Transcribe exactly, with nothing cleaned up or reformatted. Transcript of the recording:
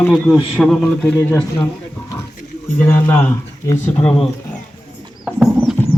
మీకు శుభములు తెలియజేస్తున్నాను. ఇది నాన్న యేసు ప్రభు.